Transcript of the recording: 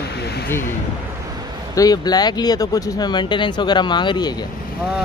जी जी। तो ये ब्लैक लिए तो कुछ इसमें मेंटेनेंस वगैरह मांग रही है क्या? हाँ।